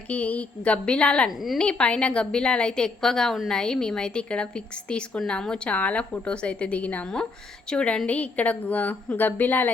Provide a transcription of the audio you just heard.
ఈ గబ్బిలాలు అన్నీ పైన గబ్బిలాలు అయితే ఎక్కువగా ఉన్నాయి. మేమైతే ఇక్కడ పిక్స్ తీసుకున్నాము, చాలా ఫొటోస్ అయితే దిగినాము. చూడండి ఇక్కడ గబ్బిలాలు.